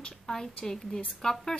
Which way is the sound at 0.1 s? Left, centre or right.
Centre.